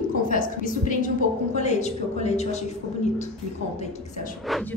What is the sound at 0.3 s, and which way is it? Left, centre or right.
A woman's voice, left.